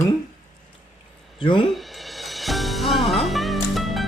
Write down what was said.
중? 아.